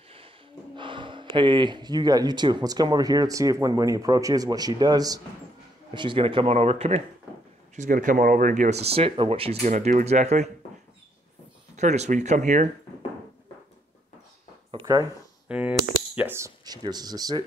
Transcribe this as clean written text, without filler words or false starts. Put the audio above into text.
Hey, you too. Let's come over here. Let's see if when Winnie approaches, what she does. If she's going to come on over. Come here. She's going to come on over and give us a sit, or what she's going to do exactly. Curtis, will you come here? Okay. And yes, she gives us a sit.